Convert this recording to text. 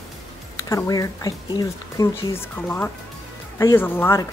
Kind of weird. I used cream cheese a lot. I use a lot of